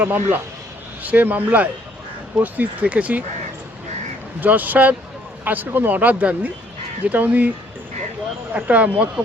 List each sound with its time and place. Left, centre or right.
0.0 s speech: right
4.4 s speech: right
8.5 s speech: right